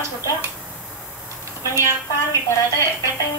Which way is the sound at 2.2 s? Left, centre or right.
Left.